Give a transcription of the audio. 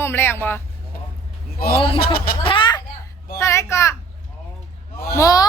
มแรงบ่ มฮะ เท่าไหรก็ โม